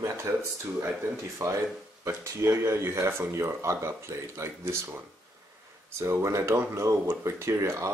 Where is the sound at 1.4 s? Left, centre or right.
Right.